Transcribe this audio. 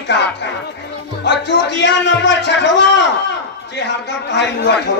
का है। और चूतिया नंबर छठवां, जे हरदम कहे लुअठवा।